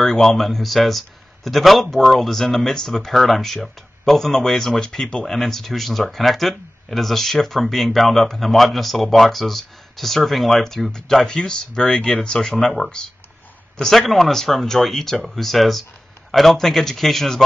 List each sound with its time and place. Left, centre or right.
0.0 s speech: centre
13.7 s speech: centre